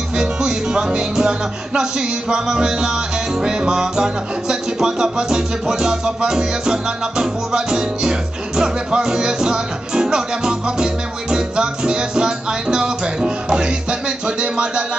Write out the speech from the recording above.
Queen from England, now she Cromwell and Henry Morgan. Century on top of century, pull us operation, and after 400 years, no reparation. Now them want come kill me with the taxation. I love it. Please take me to the motherland.